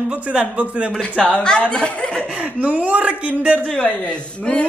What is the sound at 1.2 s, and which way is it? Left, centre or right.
Speech, centre.